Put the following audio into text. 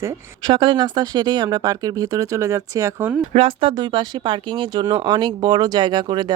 সকালে নাস্তা সেরেই আমরা পার্কের ভেতরে চলে যাচ্ছি এখন। রাস্তার দুই পাশে পার্কিং এর জন্য অনেক বড় জায়গা করে দেওয়া।